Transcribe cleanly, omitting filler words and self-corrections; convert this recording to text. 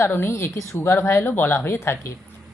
কারণেই একে সুগার ভায়ালও বলা হয়ে থাকে।